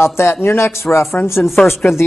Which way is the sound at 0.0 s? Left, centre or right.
Left.